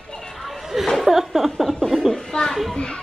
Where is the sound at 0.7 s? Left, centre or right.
Centre.